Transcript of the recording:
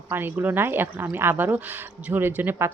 পানিগুলো নাই। এখন আমি আবারও ঝোলের জন্য।